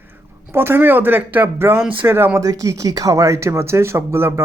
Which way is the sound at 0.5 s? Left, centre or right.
Right.